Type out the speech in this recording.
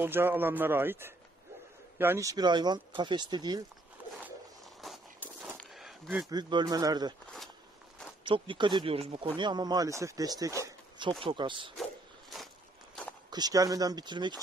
Olacağı alanlara ait. Yani hiçbir hayvan kafeste değil, büyük büyük bölmelerde. Çok dikkat ediyoruz bu konuya ama maalesef destek çok çok az. Kış gelmeden bitirmek